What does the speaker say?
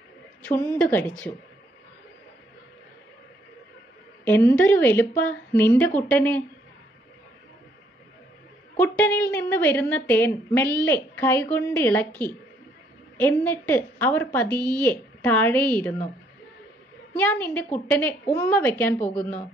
ചുണ്ടുകടിച്ചു. എന്തൊരു വലുപ്പാ നിന്റെ കുട്ടന്! കുട്ടനിൽ നിന്ന് വരുന്ന തേൻ മെല്ലെ കൈകൊണ്ട് ഇളക്കി. എന്നിട്ട് അവർ പതിയെ താഴെയിരുന്നു. ഞാൻ നിന്റെ കുട്ടനെ ഉമ്മ വെക്കാൻ പോകുന്നു.